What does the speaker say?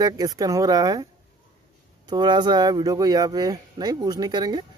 तक स्कैन हो रहा है, थोड़ा सा वीडियो को यहाँ पे नहीं पुश नहीं करेंगे।